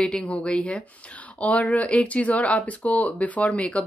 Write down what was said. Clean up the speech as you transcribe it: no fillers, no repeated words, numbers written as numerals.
हो गई है। और एक चीज़ और, आप इसको बिफोर मेकअप।